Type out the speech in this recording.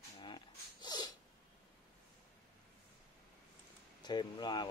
Đấy. Thêm loa.